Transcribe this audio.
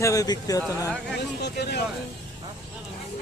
হিসাবে বিক্রি হচ্ছে না।